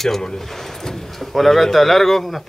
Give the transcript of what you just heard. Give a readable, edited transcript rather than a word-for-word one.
Bueno, acá está largo, unas